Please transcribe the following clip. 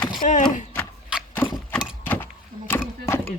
เออ